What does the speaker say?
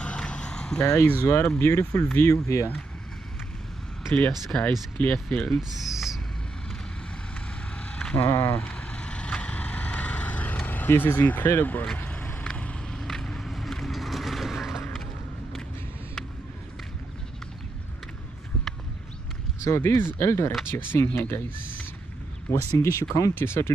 Guys, what a beautiful view here. Clear skies, clear fields. Wow. This is incredible. So this is Eldoret you're seeing here, guys. Uasin Gishu County. So